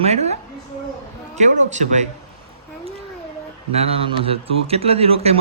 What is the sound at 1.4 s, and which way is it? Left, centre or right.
Speech, right.